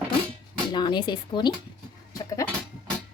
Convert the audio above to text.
ఇలా అనేసేసుకొని చక్కగా.